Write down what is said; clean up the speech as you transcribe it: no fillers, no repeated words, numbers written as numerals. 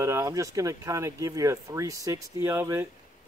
But I'm just going to kind of give you a 360 of it.